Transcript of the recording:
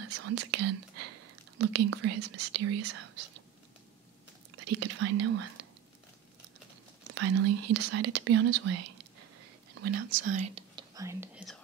Once again looking for his mysterious host, but he could find no one. Finally, he decided to be on his way and went outside to find his horse.